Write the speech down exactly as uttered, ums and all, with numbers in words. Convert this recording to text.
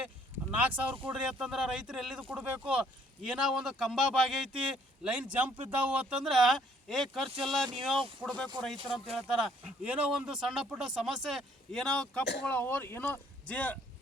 ನಾಲ್ಕು ಸಾವಿರ ಕೊಡ್ರಿ ಅಂತಂದ್ರೆ ರೈತರು ಎಲ್ಲಿದ್ದು ಕೊಡಬೇಕು? ಏನೋ ಒಂದು ಕಂಬ ಬಾಗೈತಿ, ಲೈನ್ ಜಂಪ್ ಇದ್ದಾವು ಅಂತಂದ್ರೆ ಏ ಖರ್ಚೆಲ್ಲ ನೀವೇ ಕೊಡಬೇಕು ರೈತರು ಅಂತ ಹೇಳ್ತಾರೆ. ಏನೋ ಒಂದು ಸಣ್ಣ ಪುಟ್ಟ ಸಮಸ್ಯೆ, ಏನೋ ಕಪ್ಪುಗಳು ಓವರ್ ಏನೋ ಜೆ.